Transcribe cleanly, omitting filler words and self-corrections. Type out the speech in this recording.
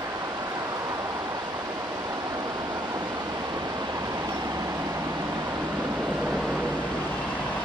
(no speech)